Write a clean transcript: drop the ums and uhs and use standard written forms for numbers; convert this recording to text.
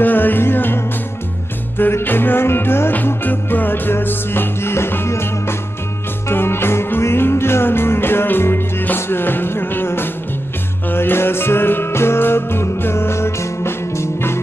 Terkenang daku kepada si dia, kampungku indah nun jauh di sana, ayah serta bundaku.